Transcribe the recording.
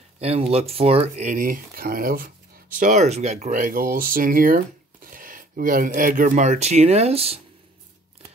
And look for any kind of stars. We got Greg Olsen here. We got an Edgar Martinez.